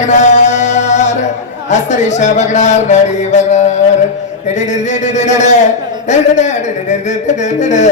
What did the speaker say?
बघणार, हस्तरेषा बघणार, नाडी बघणार.